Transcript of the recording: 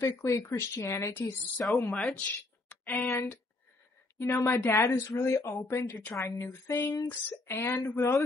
Christianity so much. And, you know, my dad is really open to trying new things, and with all the